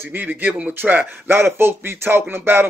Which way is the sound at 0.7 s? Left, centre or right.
Right.